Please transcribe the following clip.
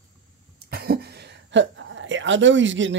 I know he's getting